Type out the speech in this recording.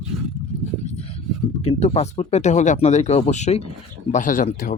কিন্তু পাসপোর্ট পেতে হলে আপনাদেরকে অবশ্যই ভাষা জানতে হবে।